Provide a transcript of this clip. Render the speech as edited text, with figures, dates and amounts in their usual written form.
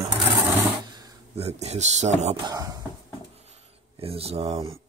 That his setup is